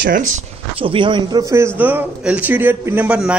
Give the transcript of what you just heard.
So we have interfaced the LCD at pin number 9.